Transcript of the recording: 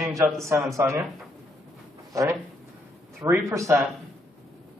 Change up the sentence on you. Ready? 3%